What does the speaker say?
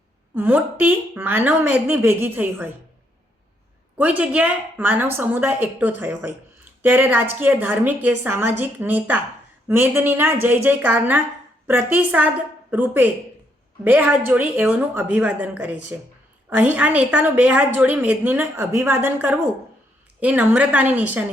મોટી માનવ મેદની ભેગી થઈ હોય, કોઈ જગ્યાએ માનવ સમુદાય એકઠો થયો હોય, ત્યારે રાજકીય, ધાર્મિક કે સામાજિક નેતા મેદનીના જય જયકારના પ્રતિસાદ રૂપે બે હાથ જોડી એઓનું અભિવાદન કરે છે. અહીં આ નેતાનું બે હાથ જોડી મેદનીને અભિવાદન કરવું એ નમ્રતાની નિશાની.